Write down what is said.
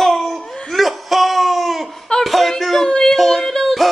No! A wrinkly little